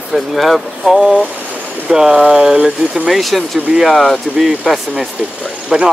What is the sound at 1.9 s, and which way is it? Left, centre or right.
Speech, right.